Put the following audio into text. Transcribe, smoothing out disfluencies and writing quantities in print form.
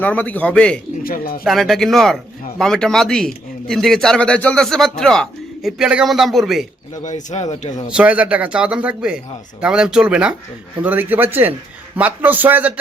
নর মাদি কি হবে? ইনশাল্লাহ। ডানেরটা কি নর, বামেরটা মাদি। 3 থেকে 4 ফেদায় চলতেছে মাত্র। এই পেয়ারটা কেমন দাম পড়বে? এটা ভাই 6000 টাকা। 6000 টাকা চাওয়া দাম থাকবে? হ্যাঁ, দাম দাম চলবে না। বন্ধুরা দেখতে পাচ্ছেন, মাত্র 6000।